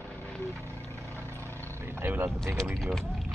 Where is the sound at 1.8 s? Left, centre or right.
Right.